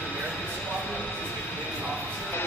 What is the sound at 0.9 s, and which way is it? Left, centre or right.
Speech, left.